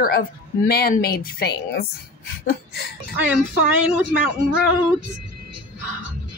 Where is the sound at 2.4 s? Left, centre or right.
Left.